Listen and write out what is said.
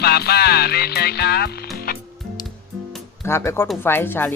Papa เรียนเชิญครับ ครับ Echo 25 Charlie.